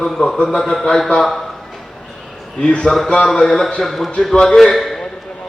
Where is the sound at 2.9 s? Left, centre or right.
Left.